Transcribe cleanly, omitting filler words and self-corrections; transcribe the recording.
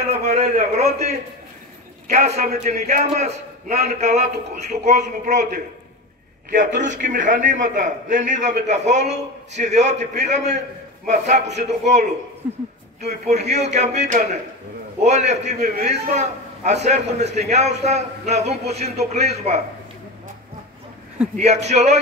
Ένα βαρέλι αγρότη, πιάσαμε την υγειά μας, να είναι καλά στου κόσμου πρώτοι. Γιατρούς και μηχανήματα δεν είδαμε καθόλου, σ' ιδιώτη πήγαμε, μας άκουσε τον κόλο. Του Υπουργείου κι αν μπήκανε όλοι αυτοί με βίσμα, ας έρθουνε στη Νιάουστα να δουν πως είναι το κλείσμα. Η αξιολόγηση.